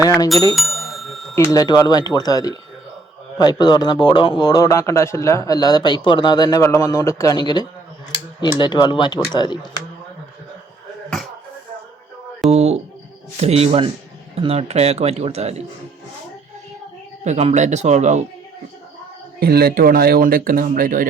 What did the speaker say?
അങ്ങനെയാണെങ്കിൽ inlet valve മാറ്റി കൊടുത്താൽ മതി. പൈപ്പ് തുറന്ന ബോർഡ് ഓണാക്കേണ്ട ആവശ്യമില്ല. അല്ലാതെ പൈപ്പ് തുറന്നാൽ തന്നെ വെള്ളം വന്നുകൊണ്ട് നിൽക്കുകയാണെങ്കിൽ ഇൻലെറ്റ് വാൾവ് മാറ്റി കൊടുത്താൽ മതി. 231 എന്ന ട്രേ ഒക്കെ മാറ്റി കൊടുത്താൽ മതി. ഇപ്പോൾ കംപ്ലൈൻറ്റ് സോൾവ് ആവും. ഇൻലെറ്റ് ഓൺ ആയതുകൊണ്ട് നിൽക്കുന്ന കംപ്ലൈൻറ്റ് വരും.